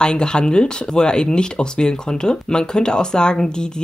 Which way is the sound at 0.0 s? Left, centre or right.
Left.